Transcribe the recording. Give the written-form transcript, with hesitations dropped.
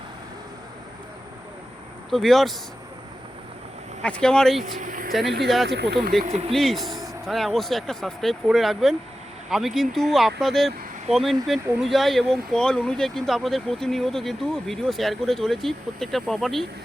তো ভিউয়ার্স, আজকে আমার এই চ্যানেলটি যারা আছে প্রথম দেখছেন, প্লিজ তারা অবশ্যই একটা সাবস্ক্রাইব করে রাখবেন। আমি কিন্তু আপনাদের কমেন্টমেন্ট অনুযায়ী এবং কল অনুযায়ী কিন্তু আপনাদের প্রতিনিয়ত কিন্তু ভিডিও শেয়ার করে চলেছি প্রত্যেকটা প্রপার্টি।